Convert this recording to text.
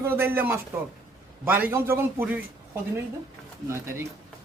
গরে দে এইল্লা মাস্টর। বাড়িগান যখন পুরি, হদিন অইয়ে দে? 9 তারিখ।